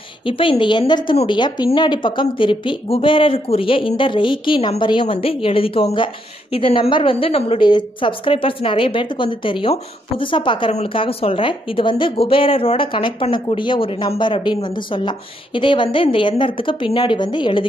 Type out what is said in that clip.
இப்போ இந்த எந்திரத்தினுடைய பின்னாடி பக்கம் திருப்பி குபேரருக்குரிய இந்த ரெய்கி நம்பரையும் வந்து எழுதிக்கோங்க. இந்த நம்பர் வந்து நம்மளுடைய சப்ஸ்கிரைபர்ஸ் நிறைய பேர்த்துக்கு வந்து தெரியும், புதுசாக பார்க்குறவங்களுக்காக சொல்கிறேன். இது வந்து குபேரரோட கனெக்ட் பண்ணக்கூடிய ஒரு நம்பர் அப்படின்னு வந்து சொல்லலாம். இதே வந்து இந்த எந்திரத்துக்கு பின்னாடி வந்து எழுதி.